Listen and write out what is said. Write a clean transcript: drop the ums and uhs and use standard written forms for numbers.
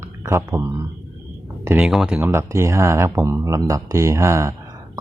ครับผม ทีนี้ก็มาถึงลำดับที่5นะครับผมลำดับที่5